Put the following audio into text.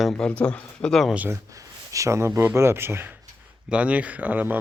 Bardzo wiadomo, że siano byłoby lepsze dla nich, ale mamy.